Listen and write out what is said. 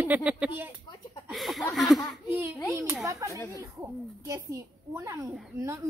Y mi papá me dijo que si una mujer, no,